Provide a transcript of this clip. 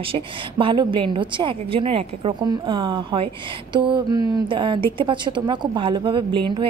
আসে, ভালো ব্লেন্ড হচ্ছে, এক একজনের এক এক রকম হয়। তো দেখতে পাচ্ছ তোমরা খুব ভালোভাবে ব্লেন্ড হয়ে।